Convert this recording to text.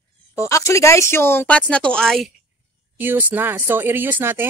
So, actually guys, yung pots na to ay used na. So, i-reuse natin.